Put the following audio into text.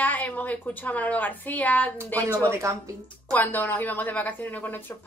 Hemos escuchado a Manolo García. De hecho, Cuando íbamos de camping. Cuando nos íbamos de vacaciones con nuestros